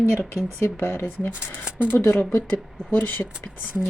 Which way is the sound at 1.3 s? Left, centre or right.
Right.